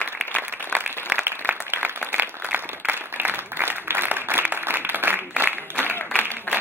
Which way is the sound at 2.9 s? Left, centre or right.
Right.